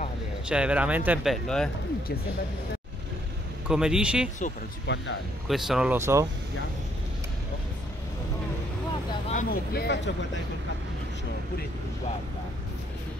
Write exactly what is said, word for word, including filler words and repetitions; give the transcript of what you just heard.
Cioè, veramente bello, eh. Minchia, sembra di stare Come dici? Sopra non si può andare. Questo non lo so. Guarda avanti. Amore, come faccio a guardare col cappuccio? Pure tu guarda.